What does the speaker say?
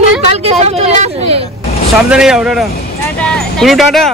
কালকে সব চলে আসবে। সাবধানে যাও, টাটা। পুরো টাটা।